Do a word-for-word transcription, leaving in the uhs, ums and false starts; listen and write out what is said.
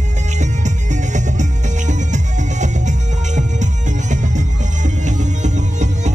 (no speech)